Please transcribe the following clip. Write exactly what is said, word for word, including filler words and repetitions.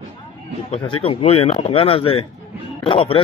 Y pues así concluye, ¿no? Con ganas de agua fresca.